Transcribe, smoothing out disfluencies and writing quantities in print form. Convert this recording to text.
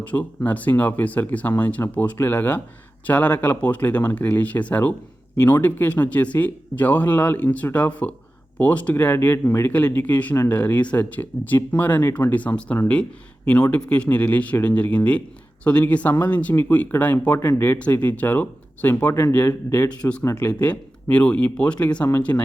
Nursing ఆఫీసర్కి సంబంధించిన పోస్టులు, ఇలాగా చాలా రకాల పోస్టులు అయితే మనకి రిలీజ్ చేశారు. ఈ నోటిఫికేషన్ వచ్చేసి Jawaharlal Institute of Post Graduate Medical Education and Research, JIPMER అనేటువంటి సంస్థ నుండి ఈ నోటిఫికేషన్ రిలీజ్ చేయడం జరిగింది. సో దీనికి సంబంధించి మీకు ఇక్కడ ఇంపార్టెంట్ డేట్స్ అయితే ఇచ్చారు. So important dates చూసుకున్నట్లయితే మీరు ఈ పోస్టులకి సంబంధించి